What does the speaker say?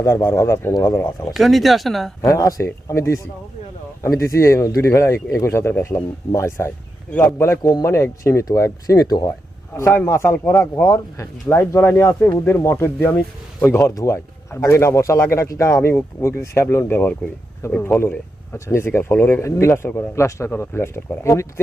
হাজার, 12,000, 15,000 আছে আমার। কেউ নিতে আসে না? হ্যাঁ আসে, আমি দিছি দুটি ভেড়া 21,000 বেচলাম মায় চাই। একবেলায় কম মানে এক সীমিত হয়। চাই মাসাল করা ঘর, লাইট জ্বলা নিয়ে আসে, ওদের মোটর দিয়ে আমি ওই ঘর ধোয়াই। আগে না মশা লাগে না কি না, আমি স্যাভলন ব্যবহার করি ওই ফ্লোরে, নিচেকার ফ্লোরে প্লাস্টার করা, প্লাস্টার করা। প্লাস্টার করা।